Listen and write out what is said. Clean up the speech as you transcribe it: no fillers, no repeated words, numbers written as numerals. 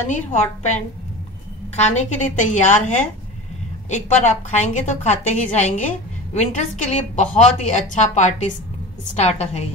Paneer hot pan खाने के लिए तैयार है। एक बार आप खाएंगे तो खाते ही जाएंगे। विंटर्स के लिए बहुत ही अच्छा पार्टी स्टार्टर है।